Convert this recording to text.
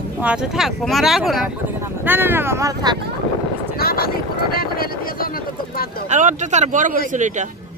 আচ্ছা থাক মামা, রাখো না। না না না মামা থাক। আর ওটা তার বড় বড় ছিল এটা।